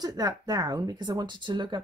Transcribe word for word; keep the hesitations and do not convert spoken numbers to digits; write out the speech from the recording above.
That down because I wanted to look up.